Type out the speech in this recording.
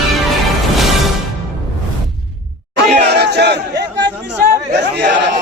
एकच मिशन.